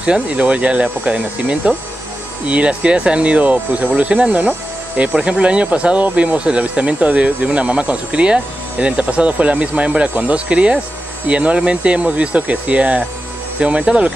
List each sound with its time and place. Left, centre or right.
0.0 s speech: right